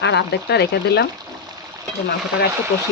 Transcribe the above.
আর অর্ধেকটা রেখে দিলাম। মাংসটাকে একটু কষিয়ে।